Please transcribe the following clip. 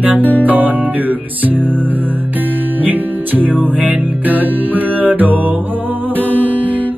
Nắng con đường xưa, những chiều hẹn cơn mưa đổ.